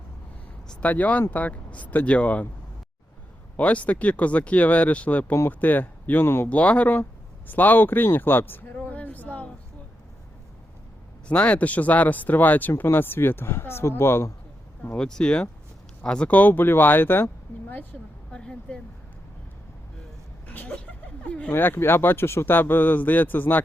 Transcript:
Стадіон, так, стадіон. Ось такі козаки вирішили допомогти юному блогеру. Слава Україні, хлопці! Героям слава. Знаєте, що зараз триває чемпіонат світу з футболу? Молодці. А за кого вболіваєте? Німеччина. Аргентина. Ну, як я бачу, що в тебе, здається, знак.